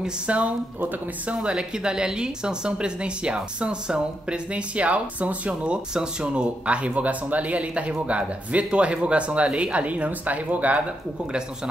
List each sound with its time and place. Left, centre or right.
0.3 s speech: right
1.3 s speech: right